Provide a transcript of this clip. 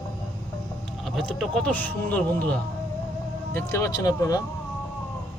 আর ভেতরটা কত সুন্দর বন্ধুরা, দেখতে পাচ্ছেন আপনারা।